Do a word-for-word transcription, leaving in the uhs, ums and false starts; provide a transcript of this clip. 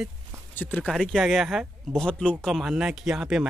चित्रकारी किया गया है। बहुत लोगों का मानना है कि यहाँ पे।